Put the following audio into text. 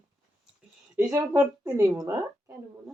এইসব করতে নেই মোনা। কেন মোনা?